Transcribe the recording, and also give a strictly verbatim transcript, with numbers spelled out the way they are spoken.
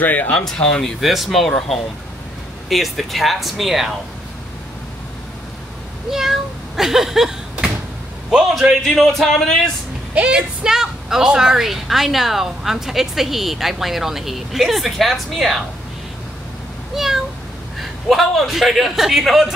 Andrea, I'm telling you, this motorhome is the cat's meow. Meow. Well, Andrea, do you know what time it is? It's now. Oh, oh sorry. I know. I'm. T it's the heat. I blame it on the heat. It's the cat's meow. Meow. Well, Andrea, do you know what